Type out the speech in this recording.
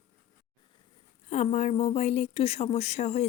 আমার মোবাইলে একটু সমস্যা হয়ে।